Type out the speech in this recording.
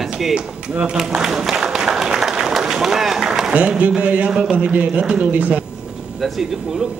Sikit. Semangat. Dan juga yang berbahagia Datin Nurlisa. That's it, dulu.